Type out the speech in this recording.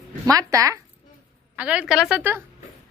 ಮತ್ತ ಅಗಳಿದ ಕಲಸತ್ತು.